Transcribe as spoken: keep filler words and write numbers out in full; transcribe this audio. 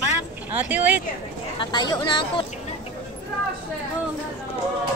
Ate, wait. Tatayo na ako. Oh.